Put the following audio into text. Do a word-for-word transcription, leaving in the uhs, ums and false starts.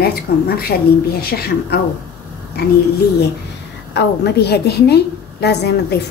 مالتكم ما مخلين بيها شحم أو يعني ليه أو ما بيها دهنه، لازم تضيفون.